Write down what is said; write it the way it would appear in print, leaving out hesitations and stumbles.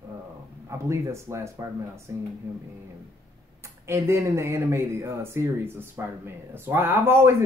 I believe that's the last Spider-Man I've seen him in. And then in the animated series of Spider-Man. So I've always